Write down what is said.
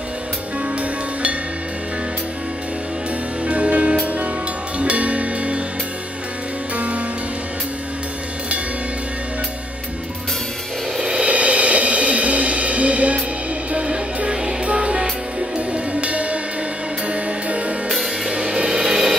ผู้ใดก็หักใจบ่แม่นเรื่องเก่า